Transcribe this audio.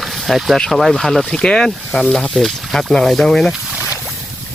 আচ্ছা, সবাই ভালো থাকেন, আল্লাহ হাফেজ। হাত নাড়াই দাও না।